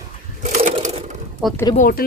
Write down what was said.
ഒത്തിരി ബോട്ടിൽ.